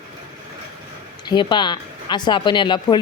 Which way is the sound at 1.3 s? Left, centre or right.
Centre.